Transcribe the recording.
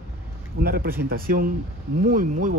Una representación muy, muy